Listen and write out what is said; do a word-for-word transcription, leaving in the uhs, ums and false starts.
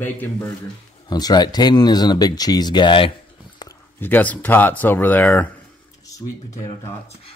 Bacon burger. That's right. Tayden isn't a big cheese guy. He's got some tots over there. Sweet potato tots.